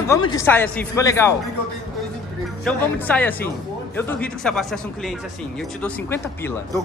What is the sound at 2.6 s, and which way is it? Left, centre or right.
Speech, centre.